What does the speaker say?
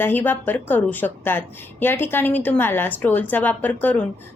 वापर करू शकतात. या ठिकाणी मी तुम्हाला स्टोलचा वापर करून.